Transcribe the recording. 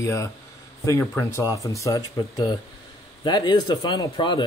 Fingerprints off and such, but that is the final product.